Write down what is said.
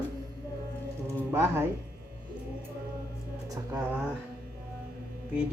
Yung bahay. At saka pwede.